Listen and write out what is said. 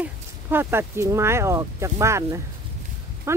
พ่อตัดกิ่งไม้ออกจากบ้านนะ